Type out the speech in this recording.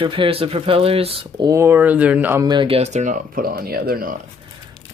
Repairs the propellers, or they're, I'm gonna guess they're not put on. Yeah, they're not.